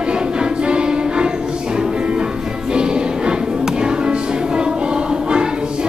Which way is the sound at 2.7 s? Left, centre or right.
Right.